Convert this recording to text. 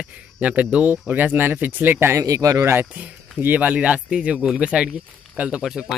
यहाँ पे दो। और गैस मैंने पिछले टाइम एक बार और आए थे, ये वाली रास्ते जो गोल साइड की, कल तो परसों।